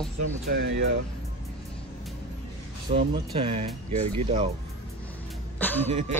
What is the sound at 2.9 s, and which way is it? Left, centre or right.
Speech, centre.